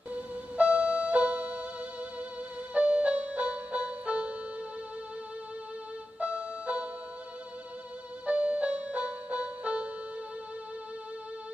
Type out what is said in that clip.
(no speech)